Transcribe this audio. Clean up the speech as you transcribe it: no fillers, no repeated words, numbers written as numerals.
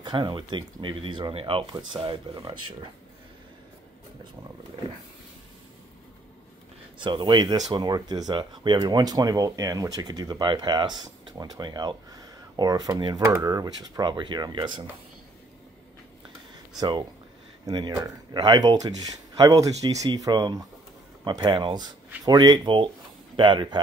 Kind of would think maybe these are on the output side, but I'm not sure. There's one over there. So the way this one worked is we have your 120 volt in, which I could do the bypass to 120 out, or from the inverter, which is probably here, I'm guessing. So, and then your high voltage DC from my panels, 48 volt battery pack.